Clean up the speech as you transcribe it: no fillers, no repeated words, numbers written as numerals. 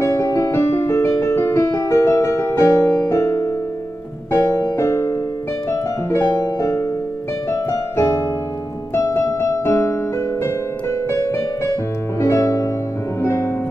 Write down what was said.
(no speech)